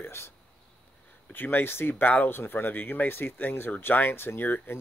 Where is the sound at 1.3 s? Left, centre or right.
Left.